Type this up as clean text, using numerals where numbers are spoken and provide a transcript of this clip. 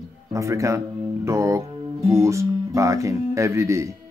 African dog goes barking every day.